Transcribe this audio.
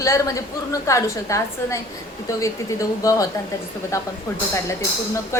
Blur म्हणजे पूर्ण काढू शकता. असं नाही की तो व्यक्ती तिथं उभा होता आणि त्याच्यासोबत आपण फोटो काढला, ते पूर्ण.